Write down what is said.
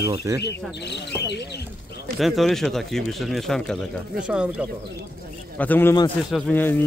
Złoty. Ten to Rysio taki, wyszedł mieszanka taka. Mieszanka trochę. A temu Lemans jeszcze raz, bo nie.